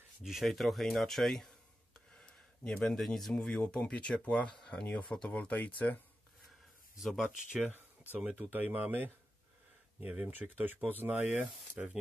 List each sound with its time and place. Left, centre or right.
0.2 s speech: centre
2.0 s a sound: centre
3.3 s speech: centre
7.0 s speech: centre
8.1 s speech: right